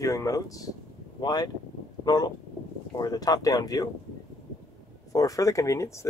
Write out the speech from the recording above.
Viewing modes: wide, normal, or the top-down view. For further convenience,